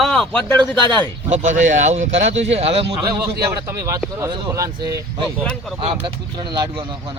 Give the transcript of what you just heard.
હા, 5 દાડા સુધી ગાધા છે. તો પછી આવું કરાતું છે? હવે હું તમને શું હવે વખતે આપણે તમે વાત કરો, શું હવે જો. પ્લાન છે? પ્લાન કરો, ભાઈ, આ આપણે કૂતરાને લાડવા નાખવાના.